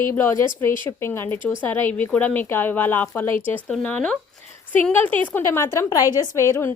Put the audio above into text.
Three blouses free shipping అండి. చూసారా, ఇవి కూడా మీకు ఇవాళ ఆఫర్లో ఇచ్చేస్తున్నాను. సింగిల్ తీసుకుంటే మాత్రం ప్రైజెస్ వేరు.